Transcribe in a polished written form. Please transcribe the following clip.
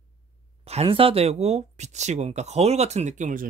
반사되고 비치고, 그러니까 거울 같은 느낌을 주는.